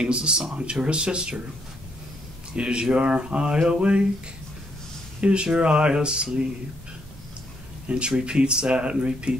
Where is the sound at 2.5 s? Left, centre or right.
Right.